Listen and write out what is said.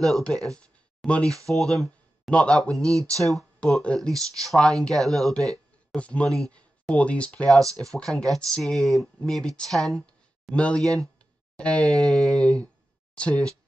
little bit of money for them. Not that we need to, but at least try and get a little bit of money for these players. If we can get, say, maybe 10 million to